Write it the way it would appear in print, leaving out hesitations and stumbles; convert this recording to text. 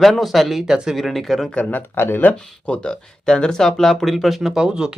साली त्याचं विलिनीकरण करण्यात आलेलं होतं. त्यानंतरचा आपला पुढील प्रश्न पाहू, जो की